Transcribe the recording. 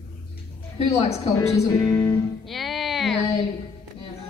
Who likes Cold Chisel? Yeah. Yay. Yeah.